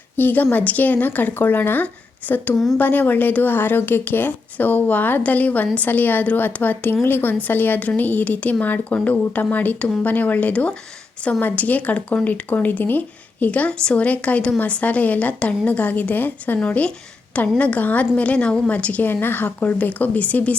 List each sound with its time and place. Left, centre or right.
0.2 s speech: left